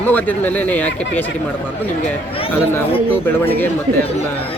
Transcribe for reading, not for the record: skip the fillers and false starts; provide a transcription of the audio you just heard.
ನಮ್ಮ ವಾದ್ಯದ ಮೇಲೆ ಯಾಕೆ PhD ಮಾಡಬಾರ್ದು? ನಿಮಗೆ ಅದನ್ನು ಹುಟ್ಟು ಬೆಳವಣಿಗೆ ಮತ್ತು ಅದನ್ನು.